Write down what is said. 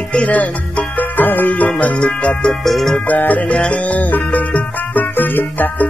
Pikiran, ayo mangkat bebarengan kita.